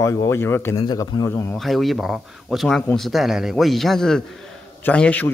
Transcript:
包药，我一会儿跟恁这个朋友用用。还有一包，我从俺公司带来的。我以前是专业修。